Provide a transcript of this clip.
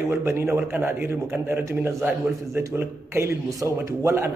Wal banina wal qanatir al muqantarati min az-zahabi wal fiddati wal kaylil musawmati wal.